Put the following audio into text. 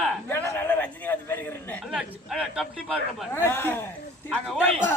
ஏன்னா நல்லா ரஜினிகாந்த் பேர் இருக்கிறேன்னு. அல்ல, டப் டிப்பா இருக்க பாரு. அங்க போய்.